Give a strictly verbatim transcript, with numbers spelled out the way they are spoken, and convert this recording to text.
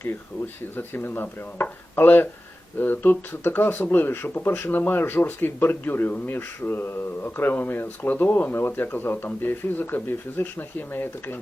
Усі, за цими напрямами. Але е, тут така особливість, що, по-перше, немає жорстких бордюрів між е, окремими складовими. От я казав, там біофізика, біофізична хімія і таке.